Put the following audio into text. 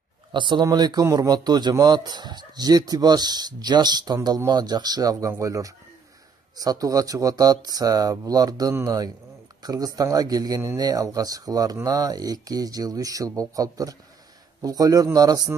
Ассалому алейкум, урматтуу жамаат! Жети баш жаш тандалма жакшы афган койлор сатууга чыгып атат. Булардын Кыргызстанга келгенине алгачкыларына 2 жыл, 3 жыл болуп калыптыр. Бул койлордун арасында.